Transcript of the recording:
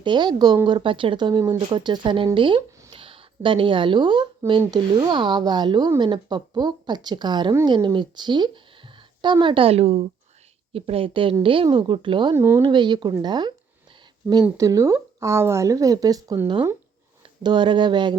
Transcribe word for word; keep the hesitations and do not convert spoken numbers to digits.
అయితే గోంగూర పచ్చడితో మీ ముందుకు వచ్చేసానండి. ధనియాలు, మెంతులు, ఆవాలు, మినప్పప్పు, పచ్చికారం, ఎండుమిర్చి, టమాటాలు. ఇప్పుడైతే అండి ముగుట్లో నూనె వేయకుండా మెంతులు, ఆవాలు వేపేసుకుందాం. దోరగా వేగిన.